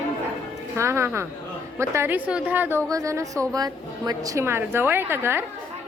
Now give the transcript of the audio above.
हां हां हां मग तरी सुद्धा दोघं जण सोबत मच्छीमार. जवळ आहे का घर?